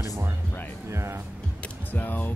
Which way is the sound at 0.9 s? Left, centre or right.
Right.